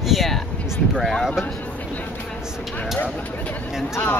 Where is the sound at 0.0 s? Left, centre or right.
Centre.